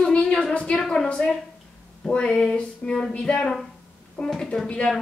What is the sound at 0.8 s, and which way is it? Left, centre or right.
Speech, centre.